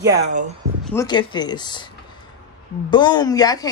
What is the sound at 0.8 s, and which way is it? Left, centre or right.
Speech, centre.